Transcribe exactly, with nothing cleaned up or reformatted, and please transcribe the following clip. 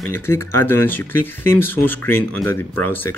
When you click add-ons, you click themes full screen under the browse section.